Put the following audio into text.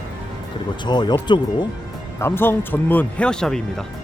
그리고 저 옆쪽으로 남성 전문 헤어샵입니다.